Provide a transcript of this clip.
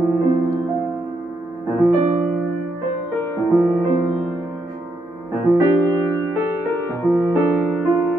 (no speech)